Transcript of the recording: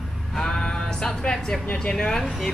Subscribe saya punya channel.